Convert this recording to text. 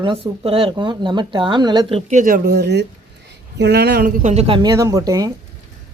சூப்பராக இருக்கும். நம்ம டாம் நல்லா திருப்தியாக சாப்பிடுவார். இவ்வளோ நாள் அவனுக்கு கொஞ்சம் கம்மியாக தான் போட்டேன்.